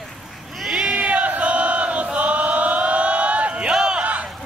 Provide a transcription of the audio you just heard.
いやそもそや。